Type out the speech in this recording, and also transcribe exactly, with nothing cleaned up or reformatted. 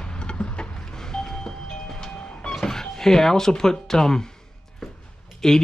Hey, I also put um, eighty.